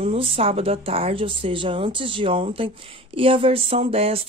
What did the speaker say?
No sábado à tarde, ou seja, antes de ontem, e a versão desta.